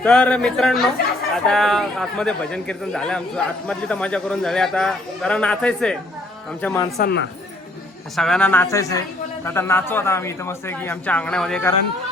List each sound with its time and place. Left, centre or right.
0.0 s speech: centre
6.9 s speech: left
8.1 s speech: centre